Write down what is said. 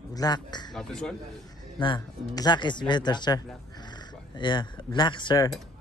Black. Not this one? Nah, black is better, sir. Yeah, black, sir.